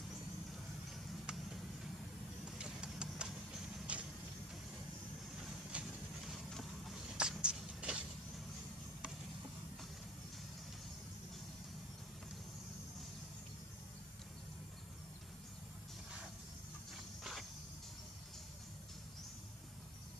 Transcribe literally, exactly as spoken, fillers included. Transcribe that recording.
(no speech)